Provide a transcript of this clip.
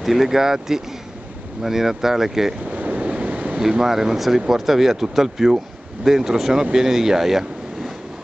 Legati in maniera tale che il mare non se li porta via, tutt'al più dentro sono pieni di ghiaia.